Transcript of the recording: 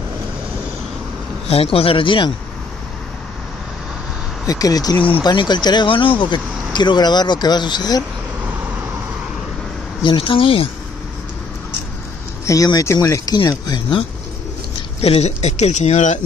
¿Saben cómo se retiran? Es que le tienen un pánico al teléfono porque quiero grabar lo que va a suceder. Ya no están ahí. Yo me detengo en la esquina, pues, ¿no? Pero es que el señor